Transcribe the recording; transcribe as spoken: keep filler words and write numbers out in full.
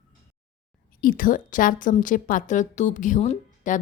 इथं चार चमचे पातळ तूप घेऊन त्यात.